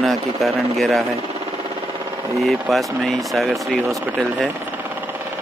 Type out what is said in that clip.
के कारण गिरा है। ये पास में ही सागरश्री हॉस्पिटल है।